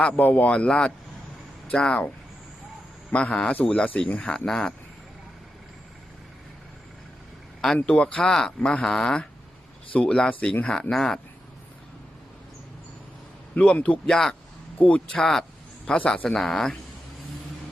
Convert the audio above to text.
ระบวรราช เจ้า มหาสุรสิงหนาท อันตัวข้ามหา สุรสิงหนาท ร่วมทุกข์ยากกู้ชาติพระศาสนา